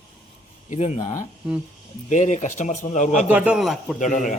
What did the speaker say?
ಇದನ್ನ ಬೇರೆ ಕಸ್ಟಮರ್ಸ್ ಬಂದ್ರೆ ಅವ್ರಿಗೂ ದೊಡ್ಡವರಲ್ಲಿ ಹಾಕ್ಬಿಡ್ತೀವಿ. ದೊಡ್ಡವ್ರಿಗೆ.